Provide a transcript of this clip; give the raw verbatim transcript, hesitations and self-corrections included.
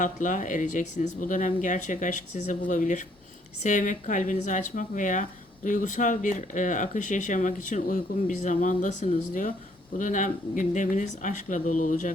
Rahatlığa ereceksiniz. Bu dönem gerçek aşk sizi bulabilir. Sevmek, kalbinizi açmak veya duygusal bir e, akış yaşamak için uygun bir zamandasınız diyor. Bu dönem gündeminiz aşkla dolu olacak.